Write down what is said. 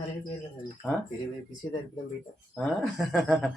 ஆ? பெரிய பெரிய பிசியோதெரப்பி தான் போயிட்டேன். ஆ?